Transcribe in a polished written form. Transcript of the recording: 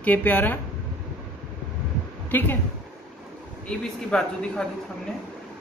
के प्यारा, ठीक है। ये भी इसकी बाजू दिखा दी हमने।